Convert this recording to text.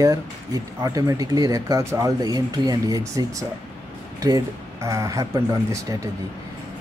Here it automatically records all the entry and exits trade happened on this strategy.